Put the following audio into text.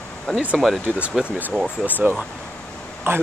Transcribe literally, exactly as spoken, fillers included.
I need somebody to do this with me so I won't feel so.